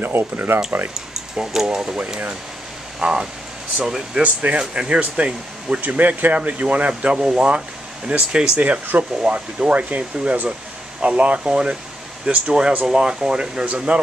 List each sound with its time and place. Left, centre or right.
0.0 s speech: right
1.3 s speech: centre
3.0 s speech: centre
4.2 s speech: right